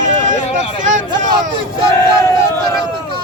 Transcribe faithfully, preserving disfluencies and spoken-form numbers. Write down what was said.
मोदी सरकारचं करायचं.